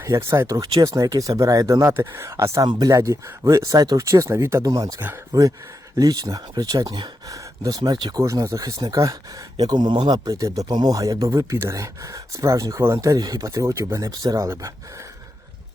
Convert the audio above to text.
Як сайт "Рух Чесно", який збирає донати, а сам, бляді, ви сайт "Рух Чесно", Віта Думанська. Ви лично причетні до смерті кожного захисника, якому могла б прийти допомога, якби ви, підари, справжніх волонтерів і патріотів би не обсирали би.